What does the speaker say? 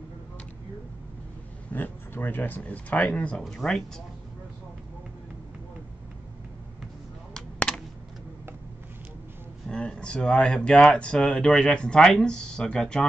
Yep, Adoree Jackson is Titans. I was right. All right, so I have got Adoree Jackson Titans. I've got John